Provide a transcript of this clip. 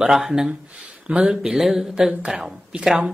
បុរសនឹងមើលពីលើទៅក្រោម ពីក្រោម។